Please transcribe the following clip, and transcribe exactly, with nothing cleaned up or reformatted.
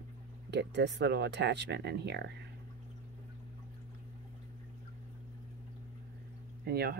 Get this little attachment in here. And you'll